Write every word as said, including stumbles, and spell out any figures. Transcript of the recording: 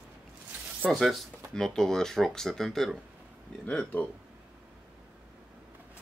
Entonces, no todo es rock setentero, viene de todo.